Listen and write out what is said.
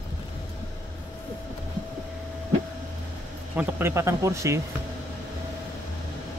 Untuk pelipatan kursi.